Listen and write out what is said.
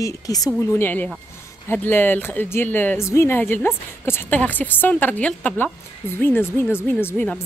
كيسولوني عليها. هاد ديال زوينة هاد الناس كتحطيها أختي في ال centre ديال الطبلة، زوينة زوينة زوينة زوينة.